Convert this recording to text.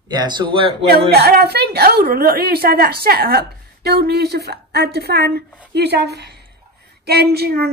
Yeah, so where No, I think the old one used to have that setup. The old one used to have the fan, used to have the engine on.